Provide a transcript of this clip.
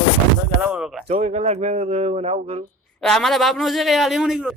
500 રૂપિયા લાવો રોકડા. 24 કલાક ભેગું રહેવું ને આવું કરું. આ મારા બાપનું છે કે આ લેવું નીકળ્યું?